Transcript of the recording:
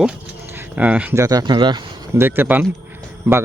যাতে আপনারা দেখতে পান।